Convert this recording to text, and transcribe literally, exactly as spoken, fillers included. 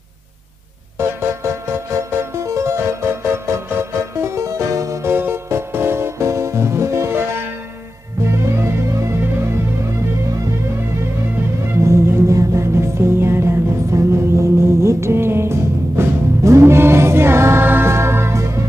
နေရညပါကစီရတာပဲစမှုရင်နေအတွက် နေကြ။